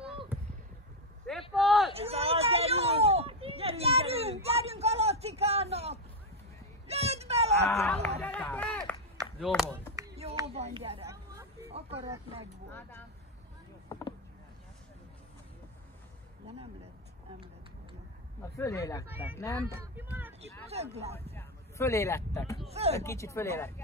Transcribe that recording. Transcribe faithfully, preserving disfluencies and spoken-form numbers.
Szép volt! Jaj, de jó! Gyerünk, gyerünk, gyerünk a Lacikának! Lőd be, Laci! Jó volt. Jó van, gyerek. Akarat megvolt. De nem lett, nem lett volna. Na, fölé lettek, nem? Szöglet. Fölé lettek. Egy kicsit fölé lettek.